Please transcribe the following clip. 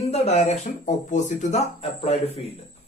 In the direction opposite to the applied field.